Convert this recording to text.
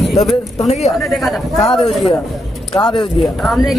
तो फिर तुमने किया? हमने देखा था। कहाँ बेहोश किया? कहाँ बेहोश किया? हमने।